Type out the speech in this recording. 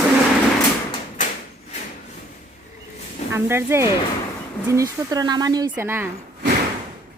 আমরা যে জিনিসপত্র নামানি হইছে না।